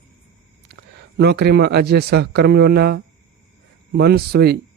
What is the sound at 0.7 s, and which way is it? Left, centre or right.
Speech, right.